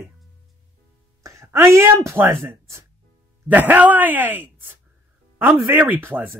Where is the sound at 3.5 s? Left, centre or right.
Right.